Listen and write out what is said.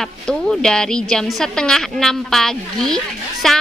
Sabtu dari jam 5.30 pagi.